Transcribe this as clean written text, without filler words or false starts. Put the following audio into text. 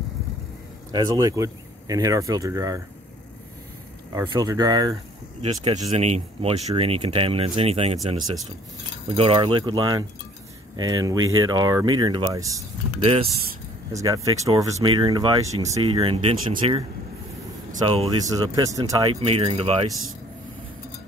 As a liquid and hit our filter dryer. Our filter dryer just catches any moisture, any contaminants, anything that's in the system. We go to our liquid line and we hit our metering device. This has got fixed orifice metering device. You can see your indentions here. So this is a piston type metering device.